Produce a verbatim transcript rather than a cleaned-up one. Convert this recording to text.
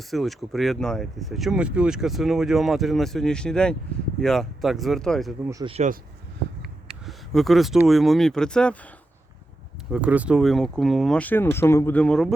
Ссылочку, приєднаєтеся. Чому спілочка свиноводів аматорів на сьогоднішній день? Я так звертаюся, тому що зараз використовуємо мій прицеп, використовуємо кумову машину. Що ми будемо робити?